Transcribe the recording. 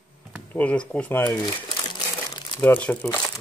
Тоже вкусная вещь. Дальше тут.